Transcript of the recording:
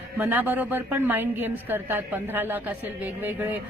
मनाबरोबर पण mind games करतात. 15 लाख असेल, वेगवेगळे.